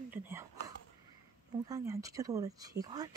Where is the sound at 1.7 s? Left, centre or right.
Centre.